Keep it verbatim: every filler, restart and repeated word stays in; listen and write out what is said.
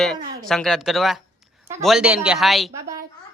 સંક્રાંત કરવા. બોલ દે કે હાય. બાય.